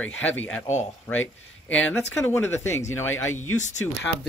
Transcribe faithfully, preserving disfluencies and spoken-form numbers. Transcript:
heavy at all, right? And that's kind of one of the things, you know, I, I used to have